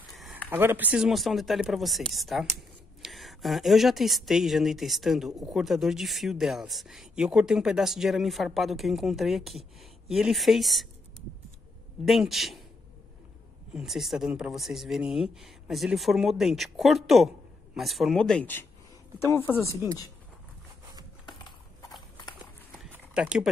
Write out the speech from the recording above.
Agora eu preciso mostrar um detalhe pra vocês, tá? Eu já testei, já andei testando o cortador de fio delas. E eu cortei um pedaço de arame farpado que eu encontrei aqui. E ele fez dente. Não sei se tá dando pra vocês verem aí, mas ele formou dente. Cortou, mas formou dente. Então eu vou fazer o seguinte. Tá aqui o